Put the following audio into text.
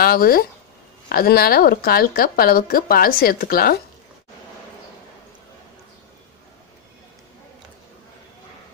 மாவு, அதனால ஒரு 1/4 கப் அளவுக்கு பால் சேர்த்துக்கலாம்.